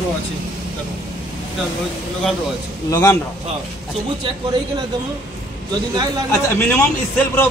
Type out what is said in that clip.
ଅଛି, ଦେଖ, ଏଟା ଲଗାନର ଅଛି। ଲଗାନର। ହଁ, ସବୁ ଚେକ୍ କରେଇକିନା ଦେମୁ, ଯଦି ନାଇଁ ଲାଗଲା। ଆଚ୍ଛା, ମିନିମମ୍ ଇ ସେଲ୍ଫର।